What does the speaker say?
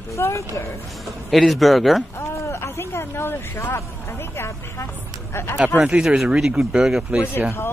Burger. It is burger. Oh, I think I know the shop. I think I passed. Apparently there is a really good burger place here.